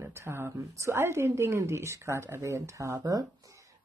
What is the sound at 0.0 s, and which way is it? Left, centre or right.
Speech, right.